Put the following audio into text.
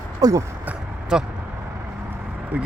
어이구, 자, 여기.